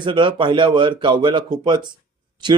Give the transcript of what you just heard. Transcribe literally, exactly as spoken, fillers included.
सगळं पाहिल्यावर काव्याला खूपच चीड.